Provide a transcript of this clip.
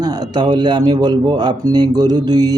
তাহলে আমি বলবো আপনি গরু দুই।